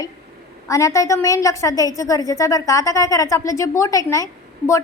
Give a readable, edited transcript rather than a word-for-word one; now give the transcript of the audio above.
आणि आता इथं मेन लक्षात द्यायचं गरजेचं आहे बरं का. आता काय करायचं, आपलं जे बोट आहे की नाही, बोट.